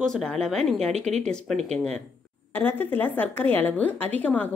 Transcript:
குளுக்கோஸோட அளவை நீங்கள் அடிக்கடி டெஸ்ட் பண்ணிக்கோங்க. ரத்தத்தில் சர்க்கரை அளவு அதிகமாக.